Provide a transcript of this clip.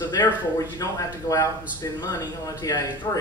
So therefore, you don't have to go out and spend money on a TIA3.